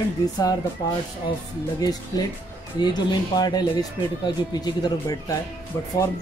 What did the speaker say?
This are the parts of luggage plate. ये जो main part है लगेज plate का जो पीछे की तरफ बैठता है, बट फॉर